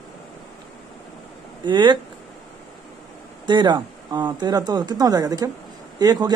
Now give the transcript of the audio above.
1 13, 13 तो कितना हो जाएगा, देखिए 1 हो गया।